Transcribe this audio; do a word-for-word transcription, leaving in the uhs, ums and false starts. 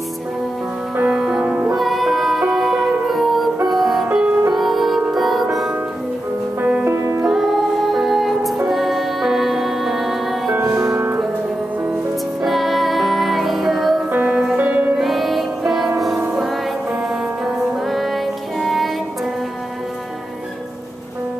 Somewhere over the rainbow, bluebirds fly, birds fly over the rainbow. Why then, oh, why can't I?